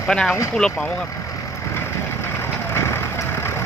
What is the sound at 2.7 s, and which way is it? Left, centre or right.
Vehicle, left.